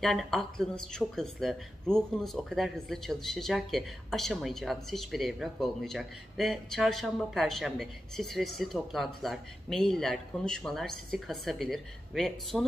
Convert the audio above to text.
Yani aklınız çok hızlı, ruhunuz o kadar hızlı çalışacak ki aşamayacağınız hiçbir evrak olmayacak. Ve çarşamba, perşembe stresli toplantılar, mailler, konuşmalar sizi kasabilir ve sonu